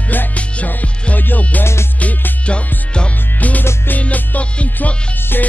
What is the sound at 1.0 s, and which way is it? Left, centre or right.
Music, left.